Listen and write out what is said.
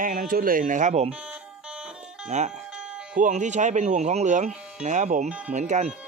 ห้งทั้งชุดเลยนะครับผม นะ ห่วงที่ใช้เป็นห่วงทองเหลืองนะครับผมเหมือนกัน